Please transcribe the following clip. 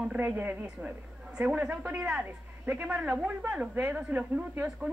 Reyes, de 19. Según las autoridades, le quemaron la vulva, los dedos y los glúteos con